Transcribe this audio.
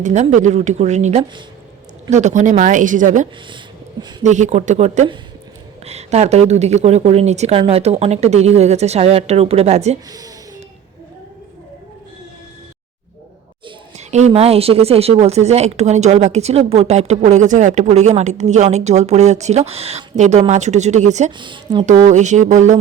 দিলাম, বেলে রুটি করে নিলাম। ততক্ষণে মা এসে যাবে। দেখি করতে করতে তাড়াতাড়ি দুদিকে করে করে নিচ্ছি, কারণ হয়তো অনেকটা দেরি হয়ে গেছে, 8:30টার উপরে বাজে। এই মা এসে গেছে, এসে বলছে যে একটুখানি জল বাকি ছিল, পাইপটা পড়ে গেছে, পাইপটা পড়ে গিয়ে মাটিতে গিয়ে অনেক জল পড়ে যাচ্ছিলো। এই তো মা ছুটে ছুটে গেছে, তো এসে বললো।